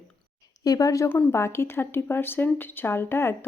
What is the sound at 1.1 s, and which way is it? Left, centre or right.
Speech, left.